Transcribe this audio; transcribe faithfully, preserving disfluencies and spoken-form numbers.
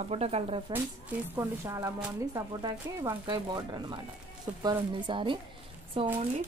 సపోటా colour friends, తీసుకోండి, చాలా బాగుంది. సపోటాకి వంకాయ బార్డర్ అనమాట. సూపర్ ఉంది sorry. So only.